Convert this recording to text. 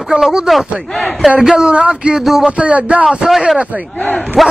Lagu doortay ergaduna afkii duubatay ee daaha soo xiratay.